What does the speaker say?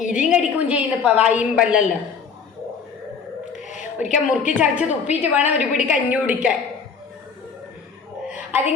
ഇരിയും കടിക്കുകയും ചെയ്യുന്നപ്പ വായും പല്ലല്ലോ. ഒരിക്കൽ മുറുക്കി ചവച്ച് തുപ്പിയിട്ട് വേണം ഒരു പിടി കഞ്ഞി കുടിക്കാൻ.